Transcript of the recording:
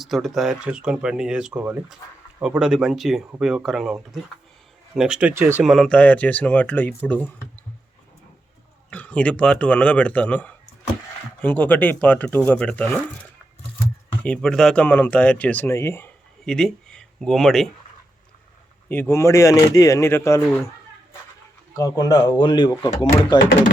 తోటి తయారు చేసుకొని పని చేసుకోవాలి. అప్పుడు అది మంచి ఉపయోగకరంగా ఉంటుంది. నెక్స్ట్ వచ్చేసి మనం తయారు చేసిన వాటిలో ఇప్పుడు ఇది పార్ట్ 1గా పెడతాను, ఇంకొకటి పార్ట్ 2గా పెడతాను. ఇప్పటిదాకా మనం తయారు చేసినవి ఇది గుమ్మడి. ఈ గుమ్మడి అనేది అన్ని రకాలు కాకుండా ఓన్లీ ఒక గుమ్మడికాయతో.